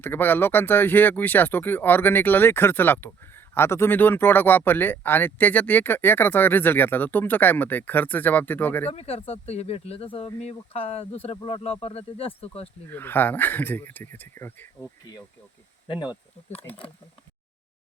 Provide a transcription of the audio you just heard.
तर बघा, लोकांचा हे एक विषय असतो की ऑर्गॅनिकला लई खर्च लागतो. आता तुम्ही दोन प्रोडक्ट वापरले आणि त्याच्यात एक एकराचा रिझल्ट घेतला, तर तुमचं काय मत आहे खर्चाच्या बाबतीत वगैरे? कमी खर्चात हे भेटलं. जसं मी दुसऱ्या प्लॉटला वापरलं ते जास्त कॉस्टली गेले. हा ना, ठीक आहे, ठीक आहे, ठीक आहे, okay. Okay okay okay धन्यवाद sir. Okay sir.